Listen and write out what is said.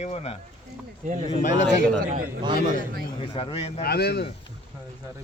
ఏమోనా? మీ survey ఏందా?